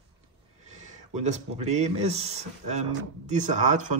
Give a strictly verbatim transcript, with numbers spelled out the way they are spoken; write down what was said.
Und das Problem ist, ähm, diese Art von